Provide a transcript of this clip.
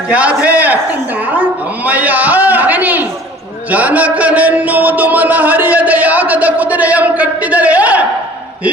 ಖ್ಯಾತೆ. ಕಂದ. ಅಮ್ಮಯ್ಯ. ಮಗನೇ. ಜನಕನೆನ್ನುವುದು ಮನ ಹರಿಯದ ಯಾಗದ ಕುದುರೆಯಂ ಕಟ್ಟಿದರೆ.